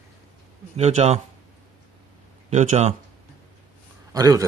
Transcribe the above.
りょうちゃん。りょうちゃん。あ、りょうちゃん。